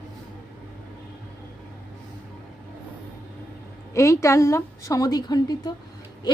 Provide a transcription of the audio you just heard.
এই টানলাম সমদ্বিখণ্ডিত।